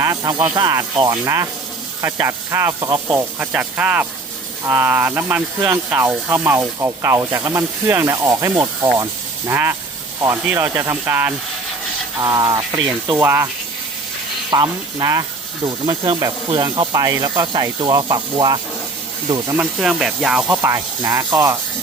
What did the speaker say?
ทำความสะอาดก่อนนะ ขจัดคราบสกปรกขจัดคราบ น้ำมันเครื่องเก่าเขม่าเก่าๆจากน้ำมันเครื่องเนี่ยออกให้หมดก่อนนะฮะก่อนที่เราจะทำการ เปลี่ยนตัว ปั๊มนะดูดน้ำมันเครื่องแบบเฟืองเข้าไป แล้วก็ใส่ตัวฝักบัว ดูดน้ำมันเครื่องแบบยาวเข้าไปนะก็